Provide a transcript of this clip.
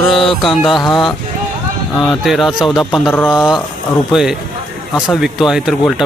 कांदा हा 13, 14, 15 रुपये असा विकतो आहे. तर गोल्टा.